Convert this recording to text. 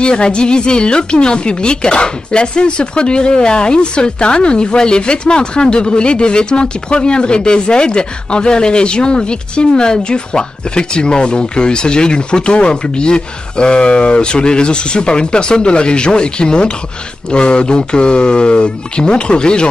A divisé l'opinion publique. La scène se produirait à Ain Soltan. On y voit les vêtements en train de brûler, des vêtements qui proviendraient des aides envers les régions victimes du froid. Effectivement, donc il s'agirait d'une photo publiée sur les réseaux sociaux par une personne de la région et qui montrerait.